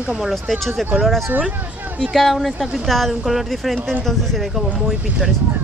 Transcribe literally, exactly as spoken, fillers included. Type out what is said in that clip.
Como los techos de color azul y cada una está pintada de un color diferente, entonces se ve como muy pintoresco.